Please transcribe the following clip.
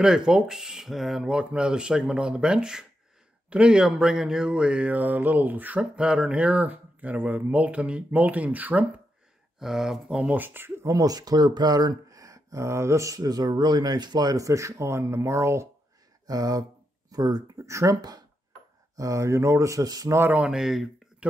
G'day folks, and welcome to another segment on the bench. Today I'm bringing you a little shrimp pattern here, kind of a molting shrimp, almost clear pattern. This is a really nice fly to fish on the marl for shrimp. You notice it's not on a